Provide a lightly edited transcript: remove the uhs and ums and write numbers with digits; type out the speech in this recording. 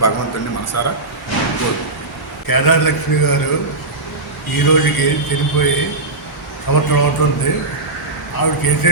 భగవంతుడిని మనసారా కోరుకుంటున్నాను. కేదారలక్ష్మి గారు ఈ రోజుకి చనిపోయి సంవత్సరం అవుతుంది. ఆవిడ చేసే.